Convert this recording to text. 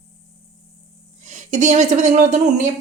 ഇത് ഞാൻ വെച്ചപ്പോൾ നിങ്ങൾ ഓർത്താണ് ഉണ്ണിയപ്പം.